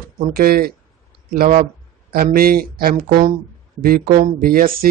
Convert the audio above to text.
उनके अलावा MA, MCom, BCom, BSc।